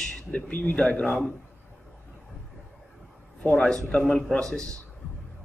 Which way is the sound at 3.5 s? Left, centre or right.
Centre.